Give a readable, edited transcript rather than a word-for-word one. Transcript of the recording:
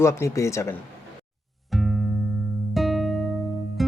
আপনি পেয়ে যাবেন।